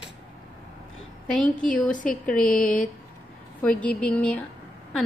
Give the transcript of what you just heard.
Thank you, Secret, for giving me.